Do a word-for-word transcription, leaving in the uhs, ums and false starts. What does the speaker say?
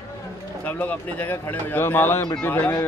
सब लोग अपनी जगह खड़े हो जाते हैं। माला में मिट्टी फेंकने।